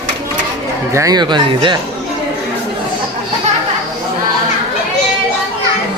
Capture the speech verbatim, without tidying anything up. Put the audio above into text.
கேங்கே உட்காந்துக்குது.